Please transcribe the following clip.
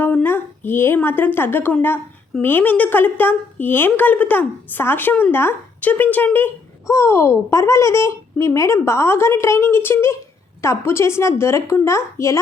ఉన్నా ఏ మాత్రం తగ్గకుండా మేమెందుకు కలుపుతాం? ఏం కలుపుతాం? సాక్ష్యం ఉందా? చూపించండి. హో పర్వాలేదే, మీ మేడం బాగానే ట్రైనింగ్ ఇచ్చింది. తప్పు చేసినా దొరకకుండా ఎలా